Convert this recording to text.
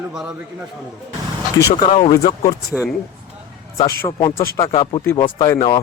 বাড়াবে কিনা সন্দেহ। কৃষকেরা অভিযোগ করছেন 450 টাকা প্রতি বস্তায় নেওয়া।